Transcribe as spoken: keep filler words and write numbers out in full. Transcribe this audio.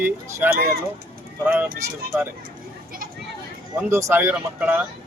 ಶಾಲೆಯನ್ನು ಪ್ರಾರಂಭಿಸಿರುತ್ತಾರೆ. ಒಂದು ಸಾವಿರ ಮಕ್ಕಳ.